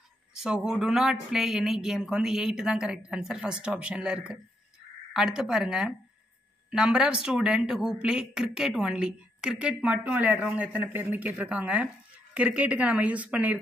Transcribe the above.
So who do not play any கேமுக்கு வந்து 8 தான் correct answer, first ஆப்ஷனில் இருக்குது. அடுத்து பாருங்கள், number of student who play cricket only. Cricket மட்டும் விளையாடுறவங்க எத்தனை பேர்னு கேட்டிருக்காங்க. கிரிக்கெட்டுக்கு நம்ம யூஸ் பண்ணியிருக்க.